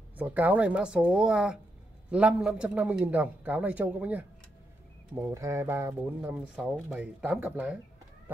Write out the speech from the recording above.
Rồi cáo này mã số 5, 550.000 đồng, cáo Lai Châu các bác nhá. 1 2 3 4 5 6 7 8 cặp lá.